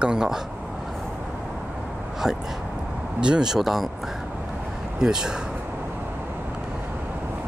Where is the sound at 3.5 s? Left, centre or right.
Centre.